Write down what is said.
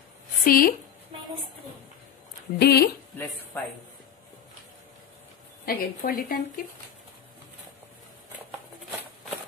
C. -3. D. +5. Again fold it and keep.